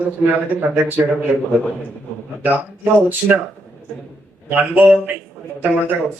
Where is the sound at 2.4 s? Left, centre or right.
Right.